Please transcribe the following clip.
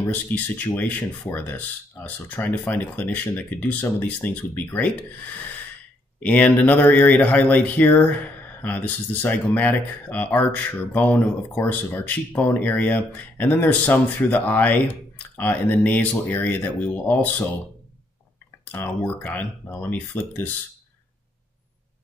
Risky situation for this. So trying to find a clinician that could do some of these things would be great. And another area to highlight here, this is the zygomatic arch or bone, of course, of our cheekbone area. And then there's some through the eye in the nasal area that we will also work on. Now let me flip this.